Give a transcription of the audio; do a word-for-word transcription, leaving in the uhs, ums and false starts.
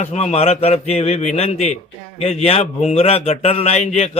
મારા તરફથી એવી વિનંતી કે જ્યાં ભૂંગરા ગટર લાઈન જે.